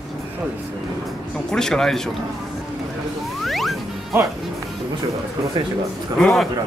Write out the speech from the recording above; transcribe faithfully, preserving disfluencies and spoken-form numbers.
そうですね。でもこれしかないでしょと。はい。これもしよかったらプロ選手が使うグラ